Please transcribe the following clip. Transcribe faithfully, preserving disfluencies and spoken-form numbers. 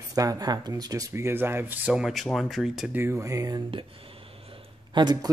If that happens, just because I have so much laundry to do and had to clean.